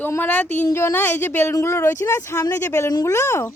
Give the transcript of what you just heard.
তোমরা তিনজনা এই যে বেলুনগুলো রয়েছে না সামনে, যে বেলুনগুলো।